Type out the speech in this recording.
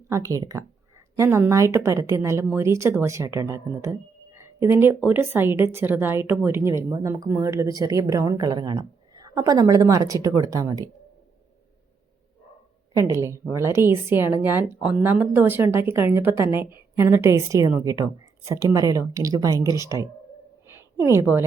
ആക്കിയെടുക്കാം. ഞാൻ നന്നായിട്ട് പരത്തി നല്ല മൊരിച്ച ദോശയായിട്ട് ഉണ്ടാക്കുന്നത്. ഇതിന്റെ ഒരു സൈഡ് ചെറുതായിട്ട് മൊരിഞ്ഞ് വരുമ്പോൾ നമുക്ക് മുകളിലൊരു ചെറിയ ബ്രൗൺ കളർ കാണാം. അപ്പോൾ നമ്മളിത് മറിച്ചിട്ട് കൊടുത്താൽ മതി. കണ്ടില്ലേ, വളരെ ഈസിയാണ്. ഞാൻ ഒന്നാമത്തെ ദോശ ഉണ്ടാക്കി കഴിഞ്ഞപ്പോൾ തന്നെ ഞാനൊന്ന് ടേസ്റ്റ് ചെയ്ത് നോക്കിട്ടോ. സത്യം പറയലോ, എനിക്ക് ഭയങ്കര ഇഷ്ടമായി. ഇനി ഇതുപോലെ.